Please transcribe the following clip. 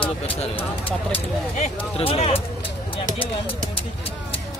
எவ்வளோ பெருசாக இருக்கு? 10.5 கிலோ. 10.5 கிலோ.